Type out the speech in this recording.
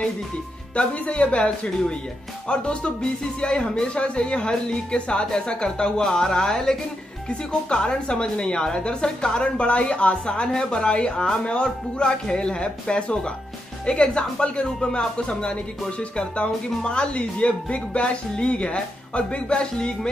नहीं दी थी, तभी से यह बहस छिड़ी हुई है। और दोस्तों बीसीसीआई हमेशा से ये हर लीग के साथ ऐसा करता हुआ आ रहा है, लेकिन किसी को कारण समझ नहीं आ रहा है। दरअसल कारण बड़ा ही आसान है, बड़ा ही आम है और पूरा खेल है पैसों का। एक एग्जाम्पल के रूप में मैं आपको समझाने की कोशिश करता हूं कि मान लीजिए big bash league है और big bash league में